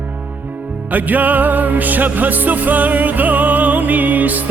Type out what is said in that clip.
اگر شب هست و فردا نیست.